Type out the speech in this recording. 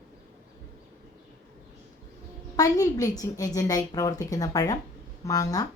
പല്ലിൽ bleaching ഏജന്റായി പ്രവർത്തിക്കുന്ന പഴം? മാങ്ങ.